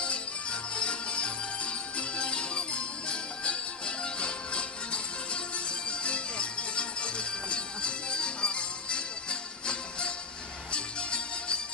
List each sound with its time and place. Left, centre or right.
0.0 s music: left